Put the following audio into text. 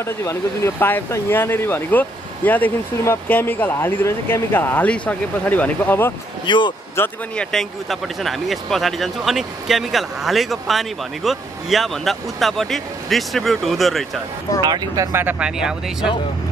चाहिँ भनेको जुन यो पाइप छ यहाँनिर भनेको यहाँदेखि सुरुमा केमिकल हालिँदो रहेछ। केमिकल हालिसके पछाडि भनेको अब यो जति पनि यहाँ ट्याङ्की उतापट्टि छन् हामी यस पछाडि जान्छौँ अनि केमिकल हालेको पानी भनेको यहाँभन्दा उतापट्टि डिस्ट्रिब्युट हुँदो रहेछ। आर्लिङटनबाट पानी आउँदैछ।